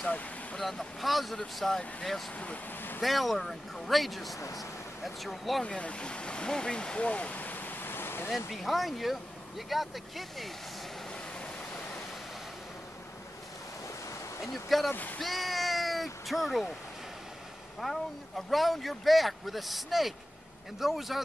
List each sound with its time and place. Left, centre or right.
0.0 s speech: left
0.6 s speech: centre
2.3 s speech: left
3.0 s speech: centre
4.4 s speech: left
5.0 s speech: centre
5.6 s speech: centre; by 8.3 s left
8.5 s speech: centre
11.4 s waterfall: left
14.4 s speech: centre
14.9 s speech: left
15.1 s a sound: centre
17.7 s speech: centre